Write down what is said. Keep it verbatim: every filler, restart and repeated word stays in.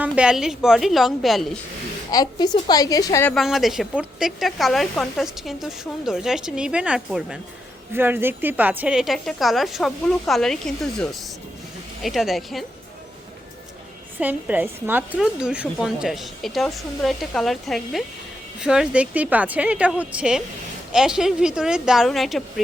বিয়াল্লিশ body, long বিয়াল্লিশ। এক পিসও পাইকারি সারা বাংলাদেশে। প্রত্যেকটা কালার কন্ট্রাস্ট কিন্তু সুন্দর, জাস্ট নিবেন আর পরবেন। ভিউয়ার দেখতেই পাচ্ছেন, এটা একটা কালার, সবগুলো কালারই কিন্তু জোস। এটা দেখেন, সেম প্রাইস মাত্র দুশো পঞ্চাশ। এটাও সুন্দর একটা কালার থাকবে। ভিউয়ার্স দেখতেই পাচ্ছেন, এটা হচ্ছে অ্যাশের ভিতরে দারুণ একটা।